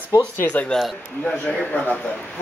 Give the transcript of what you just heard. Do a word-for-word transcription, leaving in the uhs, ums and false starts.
It's supposed to taste like that. You got your apron up there.